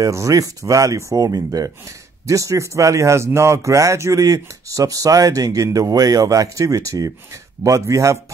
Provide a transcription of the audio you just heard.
Rift Valley forming there. This rift valley has now gradually subsiding in the way of activity, but we have